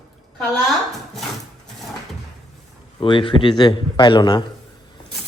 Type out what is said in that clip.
খালা। ওই ফ্রিজে পাইলো না।